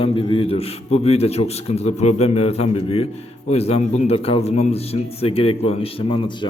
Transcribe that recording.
Bir büyüdür. Bu büyü de çok sıkıntılı, problem yaratan bir büyü. O yüzden bunu da kaldırmamız için size gerekli olan işlemi anlatacağım.